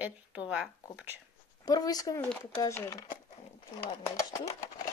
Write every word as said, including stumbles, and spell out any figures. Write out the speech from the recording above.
Ето това кубче. Първо искам да ви покажа това нещо.